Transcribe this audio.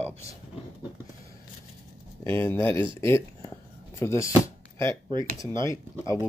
And that is it for this pack break tonight. I will